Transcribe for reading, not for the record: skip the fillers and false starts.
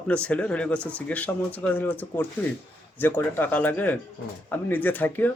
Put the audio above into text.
আপনার ছেলের হয়ে গেছে চিকিৎসা মনে হচ্ছে করতে যে কটা টাকা লাগে আমি নিজে থাকি।